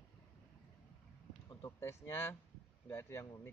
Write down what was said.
Untuk tesnya nggak ada yang unik.